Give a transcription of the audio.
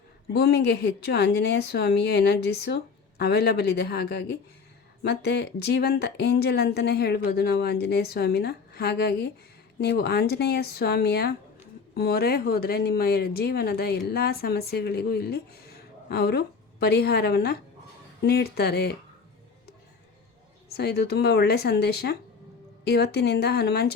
ಭೂಮಿಗೆ ಹೆಚ್ಚು ಆಂಜನೇಯ ಸ್ವಾಮಿಯ ಎನರ್ಜೀಸು ಅವೈಲಬಲ್ ಇದೆ. ಹಾಗಾಗಿ ಮತ್ತು ಜೀವಂತ ಏಂಜಲ್ ಅಂತಲೇ ಹೇಳ್ಬೋದು ನಾವು ಆಂಜನೇಯ ಸ್ವಾಮಿನ. ಹಾಗಾಗಿ ನೀವು ಆಂಜನೇಯ ಸ್ವಾಮಿಯ ಮೊರೆ ಹೋದರೆ ನಿಮ್ಮ ಜೀವನದ ಎಲ್ಲ ಸಮಸ್ಯೆಗಳಿಗೂ ಇಲ್ಲಿ ಅವರು ಪರಿಹಾರವನ್ನು ನೀಡ್ತಾರೆ. ಸೊ ಇದು ತುಂಬ ಒಳ್ಳೆಯ ಸಂದೇಶ. ಇವತ್ತಿನಿಂದ ಹನುಮಾನ್.